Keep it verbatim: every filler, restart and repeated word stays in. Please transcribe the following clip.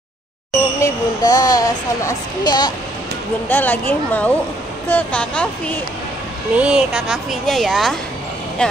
Ini Bunda sama Askia. Bunda lagi mau ke K K V. Nih K K V-nya ya, yang